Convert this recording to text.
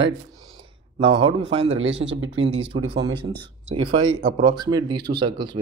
Right? Now, how do we find the relationship between these two deformations? So if I approximate these two circles